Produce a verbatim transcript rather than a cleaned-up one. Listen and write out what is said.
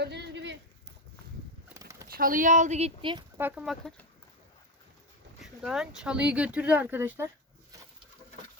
Gördüğünüz gibi çalıyı aldı gitti. Bakın bakın. Şuradan çalıyı götürdü arkadaşlar.